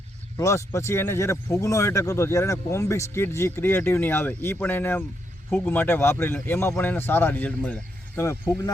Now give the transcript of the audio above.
Plus પછી એને જ્યારે ફૂગનો એટેક હતો ત્યારે એને કોમ્બિક્સ કીટ જે ક્રિએટિવની આવે એ પણ એને ફૂગ માટે વાપરેલું, એમાં પણ એને સારા રિઝલ્ટ મળેલા. તમે ફૂગના.